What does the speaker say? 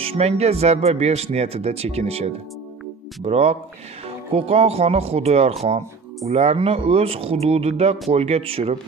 Dushmanga zarba berish niyatida chekinishadi. Biroq Qo'qon xoni Xudoyorxon ularni o'z hududida qo'lga tushirib.